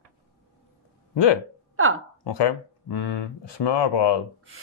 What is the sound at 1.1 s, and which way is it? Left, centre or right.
Speech, left.